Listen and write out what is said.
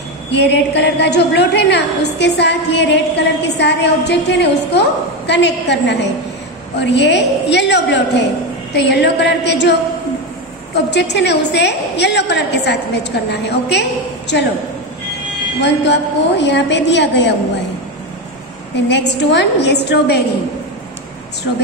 ये red colour का जो ब्लॉट है ना, उसके साथ ये रेड कलर के सारे ऑब्जेक्ट है ना, उसको कनेक्ट करना है। और ये येलो ब्लॉट है, तो येलो कलर के जो ऑब्जेक्ट है ना, उसे येलो कलर के साथ मैच करना है। ओके, चलो वन तो आपको यहाँ पे दिया गया हुआ है। नेक्स्ट वन ये स्ट्रॉबेरी।